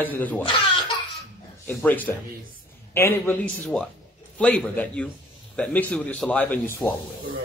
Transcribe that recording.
It does what? It breaks down. And it releases what? Flavor that mixes with your saliva and you swallow it.